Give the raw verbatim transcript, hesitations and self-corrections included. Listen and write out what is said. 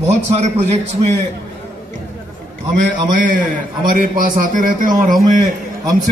बहुत सारे प्रोजेक्ट्स में हमें हमें हमारे पास आते रहते हैं और हमें हमसे।